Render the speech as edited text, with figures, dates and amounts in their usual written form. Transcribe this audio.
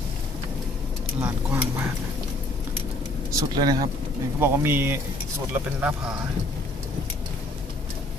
ลานกว้างมาก สุดเลยนะครับเห็นเขาบอกว่ามีสุดแล้วเป็นหน้าผา